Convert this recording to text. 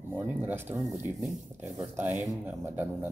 Morning, good afternoon, good evening, whatever time nga madanunan.